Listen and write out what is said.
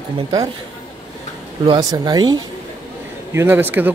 Documentar, lo hacen ahí y una vez que